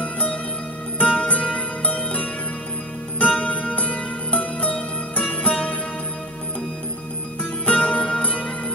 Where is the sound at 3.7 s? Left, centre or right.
Left.